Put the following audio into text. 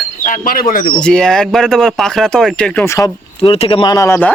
একবারে বলে দেবো। জি, একবারে তো পাখরা তো একটু একদম সব গরু থেকে মান আলাদা।